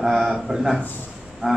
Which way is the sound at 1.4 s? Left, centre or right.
Right.